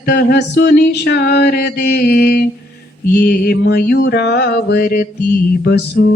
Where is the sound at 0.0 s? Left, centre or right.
Left.